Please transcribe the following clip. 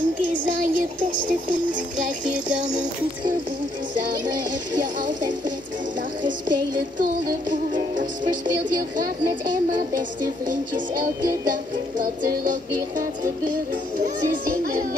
Denk eens aan je beste vriend, krijg je dan een goed gevoel. Samen heb je altijd pret, lachen, spelen, dolle boel. Casper speelt heel graag met Emma, beste vriendjes elke dag. Wat er ook weer gaat gebeuren, ze zingen.